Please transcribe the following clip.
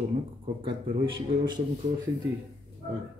Kop bokad pa roixe, oje ta me ka senti. Olha.